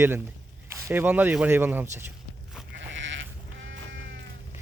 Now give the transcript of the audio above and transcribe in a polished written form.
Yelindir. Heyvanlar yeri var, heyvanlar hamısı çəkin.